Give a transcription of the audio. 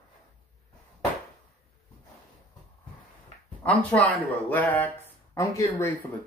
I'm trying to relax. I'm getting ready for the